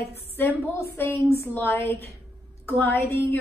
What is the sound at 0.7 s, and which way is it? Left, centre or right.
A woman's voice, left.